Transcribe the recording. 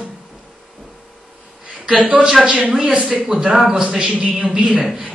Că tot ceea ce nu este cu dragoste și din iubire